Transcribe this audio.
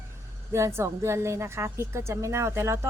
เดือน 2 เดือนเลยนะคะพริกก็จะไม่เน่าแต่เราต้อง